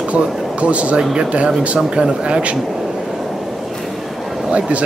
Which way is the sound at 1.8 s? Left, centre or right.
Right.